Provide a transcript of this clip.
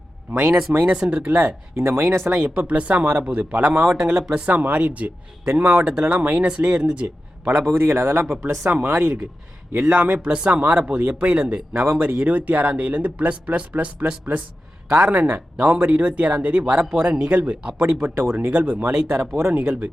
Minus மைனஸ்ன்னு இருக்குல்ல, இந்த minus எல்லாம் எப்போ ப்ளஸ்ஸாக மாறப்போகுது? பல மாவட்டங்களில் ப்ளஸ்ஸாக மாறிடுச்சு. தென் மாவட்டத்துலலாம் மைனஸ்லேயே இருந்துச்சு பல பகுதிகள், அதெல்லாம் இப்போ ப்ளஸ்ஸாக மாறி இருக்கு. எல்லாமே ப்ளஸ்ஸாக மாறப்போகுது. எப்போயிலேருந்து? நவம்பர் 26ஆம் தேதியிலேருந்து plus plus plus plus plus. காரணம் என்ன? நவம்பர் 26ஆம் தேதி வரப்போகிற நிகழ்வு, அப்படிப்பட்ட ஒரு நிகழ்வு, மழை தரப்போகிற நிகழ்வு.